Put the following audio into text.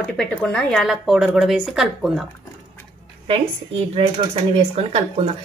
కొట్టి పెట్టుకున్న యాలక్ పౌడర్ కూడా వేసి కలుపుకుందాం. ఫ్రెండ్స్, ఈ డ్రై ఫ్రూట్స్ అన్ని వేసుకొని కలుపుకుందాం.